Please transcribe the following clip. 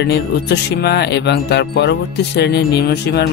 শ্রেণীর উচ্চসীমা এবং তার পরবর্তী শ্রেণীর নিম্নসীমার।